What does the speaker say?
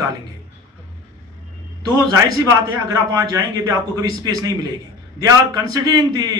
निकालेंगे। तो जाहिर सी बात है, अगर आप वहां जाएंगे भी आपको कभी स्पेस नहीं मिलेगी। They are considering the